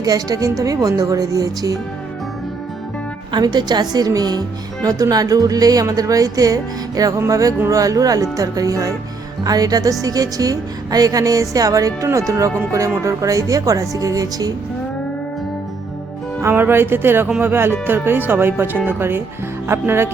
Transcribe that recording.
গ্যাসটা কিন্তু আমি বন্ধ করে দিয়েছি। আমি তো চাষির মেয়ে, নতুন আলু উঠলেই আমাদের বাড়িতে এরকমভাবে গুঁড়ো আলুর আলুর তরকারি হয়। আর এটা তো শিখেছি, আর এখানে এসে আবার একটু নতুন রকম করে মটর কড়াই দিয়ে করা শিখে গেছি। আমার বাড়িতে তো এরকমভাবে আলুর তরকারি সবাই পছন্দ করে। আপনারা।